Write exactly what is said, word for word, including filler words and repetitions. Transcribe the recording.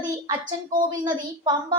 അച്ചൻകോവിൽ നദി, പമ്പ.